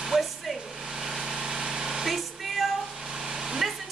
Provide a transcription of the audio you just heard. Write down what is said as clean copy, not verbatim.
With singing. Be still, listen.